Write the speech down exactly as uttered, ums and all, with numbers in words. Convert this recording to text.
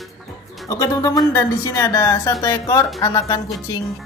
Oke teman-teman, dan di sini ada satu ekor anakan kucing.